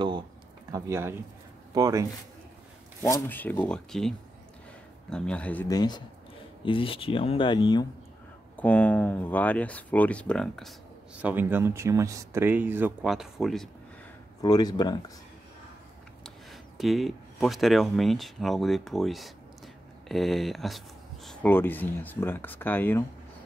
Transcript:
A viagem. Porém, quando chegou aqui na minha residência, existia um galinho com várias flores brancas. Salvo engano, tinha umas 3 ou 4 flores brancas, que posteriormente, logo depois, as florezinhas brancas caíram.